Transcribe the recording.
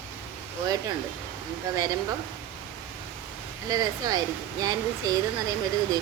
പോയിട്ടുണ്ട്. ഇപ്പം വരുമ്പം നല്ല രസമായിരിക്കും. ഞാനിത് ചെയ്തെന്നറിയുമ്പോഴത്തേക്ക്.